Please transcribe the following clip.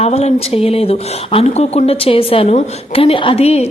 కావాలని చేయలేదు, అనుకోకుండా చేశాను. కానీ అది